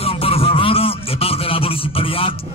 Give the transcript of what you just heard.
Por favor, de parte de la municipalidad.